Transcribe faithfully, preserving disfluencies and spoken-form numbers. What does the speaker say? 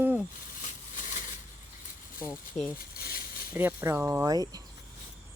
โอเค เรียบร้อย